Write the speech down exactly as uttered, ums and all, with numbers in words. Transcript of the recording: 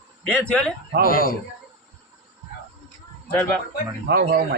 બે થયો લે. હાવ. દરબાર. હાવ હાવ.